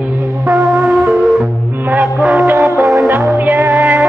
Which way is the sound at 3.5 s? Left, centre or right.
Right.